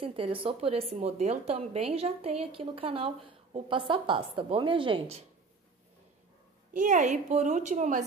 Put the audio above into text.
Se interessou por esse modelo, também já tem aqui no canal o passo a passo, tá bom, minha gente? E aí, por último, mas